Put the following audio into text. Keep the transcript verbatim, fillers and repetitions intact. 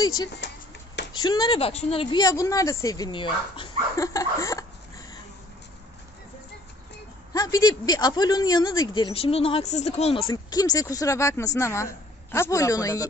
İçin şunlara bak, şunlara, güya bunlar da seviniyor. Ha bir de bir Apollo'nun yanına da gidelim. Şimdi ona haksızlık olmasın. Kimse kusura bakmasın ama Apollo'nun.